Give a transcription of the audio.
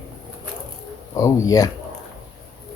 Oh yeah.